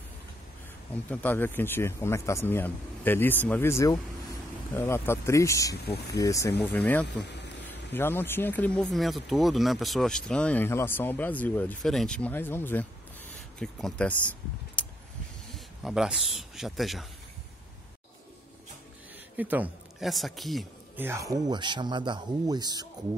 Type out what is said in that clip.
Vamos tentar ver aqui como é que tá essa minha belíssima Viseu. Ela tá triste porque sem movimento. Já não tinha aquele movimento todo, né? Pessoa estranha em relação ao Brasil. É diferente, mas vamos ver o que que acontece. Um abraço, já até já. Então, essa aqui é a rua chamada Rua Escura.